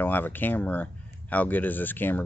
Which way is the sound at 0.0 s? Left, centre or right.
Centre.